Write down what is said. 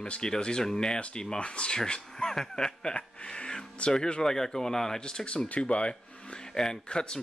Mosquitoes. These are nasty monsters. So here's what I got going on. I just took some 2x and cut some